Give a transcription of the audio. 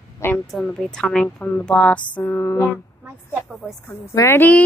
Liam's gonna be coming from the bus soon. Yeah, my step is coming. Ready?